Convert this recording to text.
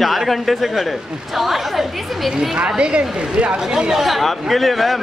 4 घंटे से खड़े। 4 घंटे से मेरे लिए? आधे घंटे से आपके लिए। आपके लिए मैम।